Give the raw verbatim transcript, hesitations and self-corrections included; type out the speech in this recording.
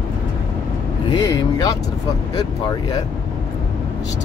And he ain't even got to the fucking good part yet.